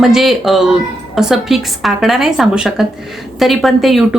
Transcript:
म्हणजे असं फिक्स आकडा नाही सांगू शकत, तरी पण ते यूट्यूब.